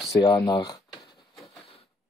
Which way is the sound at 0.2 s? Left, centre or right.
Left.